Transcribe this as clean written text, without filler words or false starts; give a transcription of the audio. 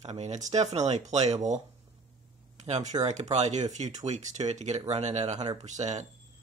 I mean, it's definitely playable. I'm sure I could probably do a few tweaks to it to get it running at 100%.